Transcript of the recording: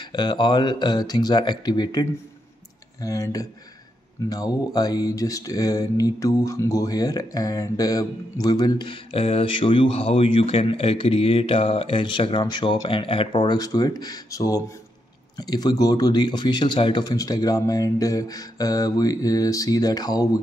All things are activated, and now I just need to go here, and we will show you how you can create a Instagram shop and add products to it. So if we go to the official site of Instagram and we see that how we